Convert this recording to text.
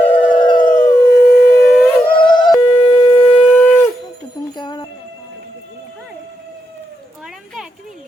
তুমি ক্যামেরা। ওরম তো একই।